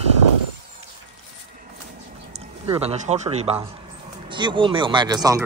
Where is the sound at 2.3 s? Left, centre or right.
Centre.